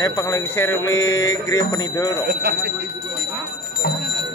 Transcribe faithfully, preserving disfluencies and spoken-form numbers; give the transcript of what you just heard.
Panglingsir uli Griya Penida.